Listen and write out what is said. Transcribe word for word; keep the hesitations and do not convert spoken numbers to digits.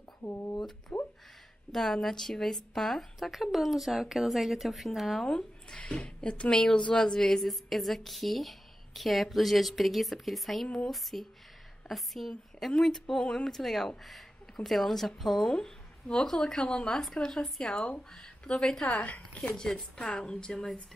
Corpo da Nativa Spa. Tá acabando já, eu quero usar ele até o final. Eu também uso, às vezes, esse aqui, que é pro dia de preguiça, porque ele sai em mousse. Assim, é muito bom, é muito legal. Eu comprei lá no Japão. Vou colocar uma máscara facial. Aproveitar que é dia de spa, um dia mais